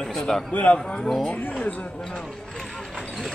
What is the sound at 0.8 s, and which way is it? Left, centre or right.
Speech, centre.